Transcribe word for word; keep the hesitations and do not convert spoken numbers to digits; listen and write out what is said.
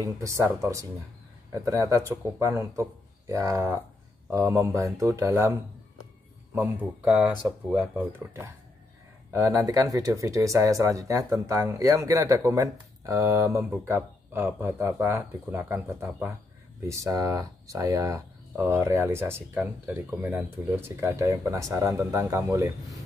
Besar torsinya. Eh, ternyata cukupan untuk ya e, membantu dalam membuka sebuah baut roda. E, nantikan video-video saya selanjutnya tentang, ya mungkin ada komen e, membuka e, baut apa, digunakan baut apa, bisa saya e, realisasikan dari komenan dulur jika ada yang penasaran tentang Kamole.